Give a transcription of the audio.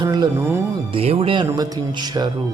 దేవుడే అనుమతించారు.